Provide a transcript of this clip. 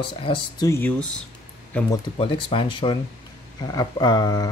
Us to use a multiple expansion.